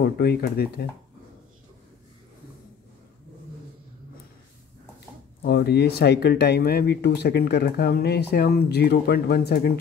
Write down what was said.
Auto ही कर देते हैं। और ये साइकिल टाइम है, अभी 2 सेकंड कर रखा है हमने, इसे हम 0.1 सेकंड।